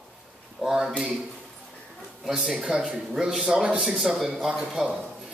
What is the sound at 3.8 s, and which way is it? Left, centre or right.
Speech, centre.